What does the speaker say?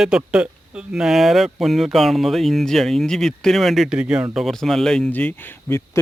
തൊട്ട് നേരെ മുന്നിൽ കാണുന്നത് ഇഞ്ചിയാണ്. ഇഞ്ചി വിത്തിന് വേണ്ടി ഇട്ടിരിക്കുകയാണ് കേട്ടോ. കുറച്ച് നല്ല ഇഞ്ചി വിത്ത്.